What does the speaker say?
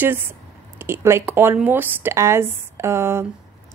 Is like almost as